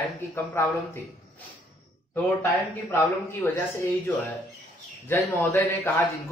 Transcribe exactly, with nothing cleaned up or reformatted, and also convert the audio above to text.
Time की कम problem थी, तो टाइम की प्रॉब्लम की वजह से ही जो है जज महोदय ने कहा जिनको।